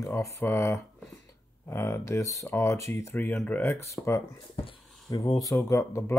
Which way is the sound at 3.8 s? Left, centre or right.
Left.